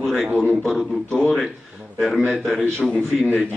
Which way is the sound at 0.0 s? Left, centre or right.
Centre.